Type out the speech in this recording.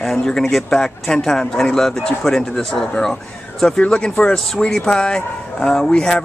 And you're going to get back 10 times any love that you put into this little girl. So if you're looking for a sweetie pie, we have